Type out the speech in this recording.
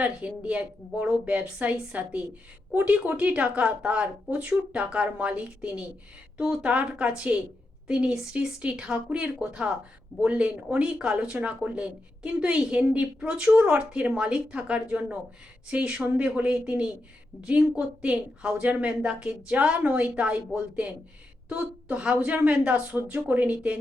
Henry এক বড় ব্যবসায়ীর সাথে, কোটি কোটি টাকা তার, প্রচুর টাকার মালিক তিনি। তো তার কাছে তিনি শ্রী শ্রী ঠাকুরের কথা বললেন, অনেক আলোচনা করলেন। কিন্তু এই হেনরি প্রচুর অর্থের মালিক থাকার জন্য সেই সন্ধে হলেই তিনি ড্রিঙ্ক করতেন, হাউজারম্যানদাকে যা নয় তাই বলতেন। তো হাউজারম্যানদা সহ্য করে নিতেন।